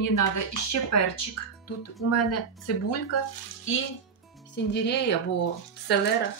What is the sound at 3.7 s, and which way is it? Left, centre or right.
Speech, left.